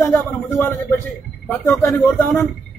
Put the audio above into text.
విధంగా మనం ముందుకు పోవాలని చెప్పేసి ప్రతి ఒక్కరిని కోరుతా ఉన్నాను.